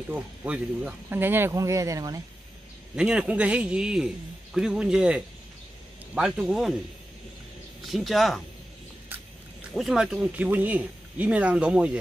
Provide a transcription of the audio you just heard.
또 보여드리고요. 내년에 공개해야 되는 거네. 내년에 공개해야지. 그리고 이제 말뚝은 진짜 고추 말뚝은 기본이 2m는 넘어야 돼.